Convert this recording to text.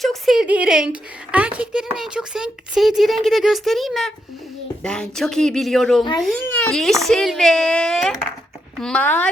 Çok sevdiği renk. Erkeklerin en çok sevdiği rengi de göstereyim mi? Ben çok iyi biliyorum. Yeşil ve mavi.